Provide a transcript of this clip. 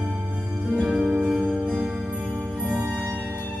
(no speech)